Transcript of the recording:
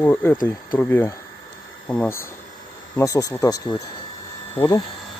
По этой трубе у нас насос вытаскивает воду.